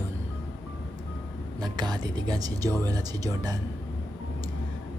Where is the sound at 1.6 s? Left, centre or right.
Centre.